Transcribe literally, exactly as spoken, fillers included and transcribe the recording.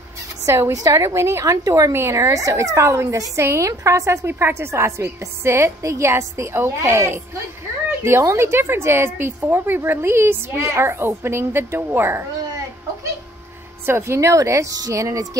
So we started Winnie on door manners, so it's following the same process we practiced last week. The sit, the yes, the okay. Yes, good girl. The only difference is before we release, yes. we are opening the door. Good. Okay. So if you notice, Shannon is